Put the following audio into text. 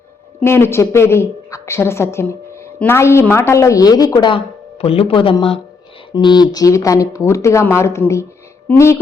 నేను చెప్పేది అక్షర సత్యమే. నా ఈ మాటల్లో ఏది కూడా పొల్లుపోదమ్మా. నీ జీవితాన్ని పూర్తిగా మారుతుంది. నీకు.